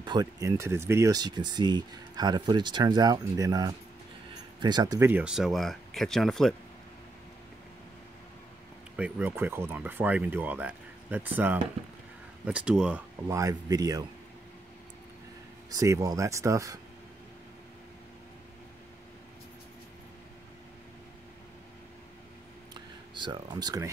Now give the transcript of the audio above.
Put into this video so you can see how the footage turns out, and then finish out the video. So catch you on the flip. Wait, real quick, hold on. Before I even do all that, let's do a live video. Save all that stuff. So I'm just gonna